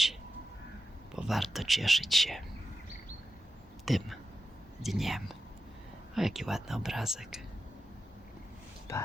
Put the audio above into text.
Bo warto cieszyć się tym dniem. O, jaki ładny obrazek.